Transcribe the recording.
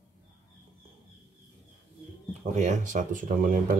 Oke ya, satu sudah menempel.